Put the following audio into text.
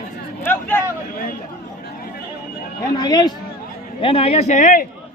ఏ Nagesh, ఏ Nagesh, ఏ.